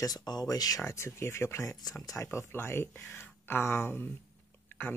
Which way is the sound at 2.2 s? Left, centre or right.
Left.